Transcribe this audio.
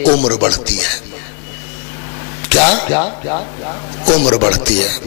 उम्र बढ़ती है। क्या? उम्र बढ़ती है।